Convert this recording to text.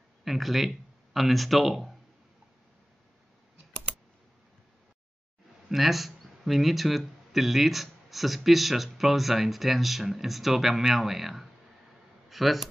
and click Uninstall. Next, we need to delete suspicious browser extension installed by malware. First,